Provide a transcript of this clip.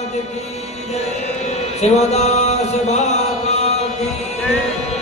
की जय, सेवादास बाबा की।